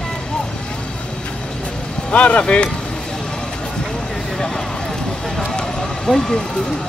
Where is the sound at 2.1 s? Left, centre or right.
Left.